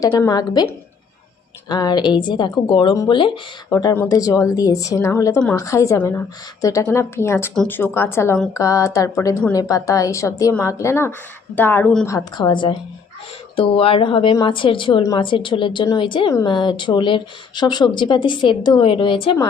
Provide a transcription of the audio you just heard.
এটাকে মাখবে। আর এই যে দেখো গরম বলে ওটার মধ্যে জল দিয়েছে, না হলে তো মাখাই যাবে না। তো এটাকে না পেঁয়াজ কুচো, কাঁচা লঙ্কা, তারপরে ধনে পাতা এইসব দিয়ে মাখলে না দারুণ ভাত খাওয়া যায়। তো আর হবে মাছের ঝোল। মাছের ঝোলের জন্য ওই যে ঝোলের সব সবজিপাতি সেদ্ধ হয়ে রয়েছে।